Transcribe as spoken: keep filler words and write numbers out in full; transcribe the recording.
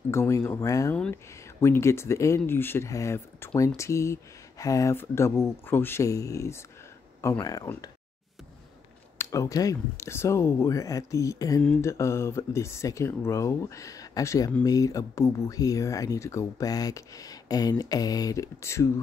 Going around. When you get to the end, you should have twenty half double crochets around. Okay, so we're at the end of the second row. Actually, I made a boo-boo here. I need to go back and add two.